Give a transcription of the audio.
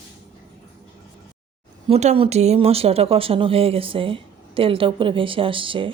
মোটামুটি মশলাটা কষানো হয়ে গেছে, তেলটা উপরে ভেসে আসছে।